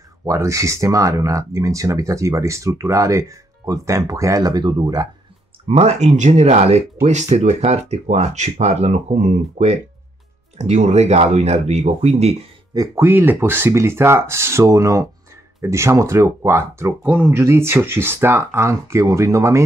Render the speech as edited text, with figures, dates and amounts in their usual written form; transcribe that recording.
o a risistemare una dimensione abitativa, ristrutturare col tempo che è, la vedo dura. Ma in generale queste due carte qua ci parlano comunque di un regalo in arrivo, quindi qui le possibilità sono diciamo 3 o 4. Con un giudizio ci sta anche un rinnovamento.